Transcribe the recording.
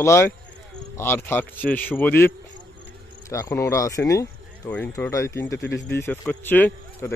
আর থাকছে শুভদীপ। তো এখনও ওরা আসেনি, তো ইন্ট্রোটাই 3:30 দিয়ে শেষ করছে। তো।